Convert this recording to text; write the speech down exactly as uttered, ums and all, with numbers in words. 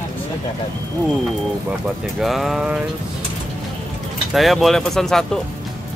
Uh, babatnya guys. Saya boleh pesan satu?